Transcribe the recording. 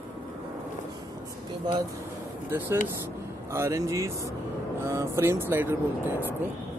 उसके बाद this is RNG's frame slider बोलते हैं इसको।